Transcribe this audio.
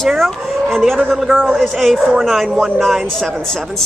And the other little girl is A4919777.